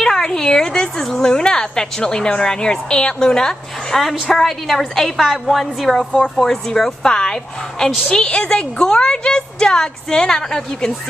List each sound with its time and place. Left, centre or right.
0.0 s a woman's voice: centre
4.0 s a woman's voice: centre